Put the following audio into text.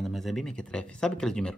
Mas é bem mequetrefe. Sabe aqueles de